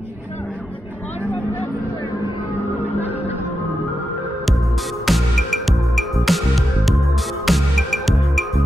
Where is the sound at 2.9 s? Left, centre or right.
Right.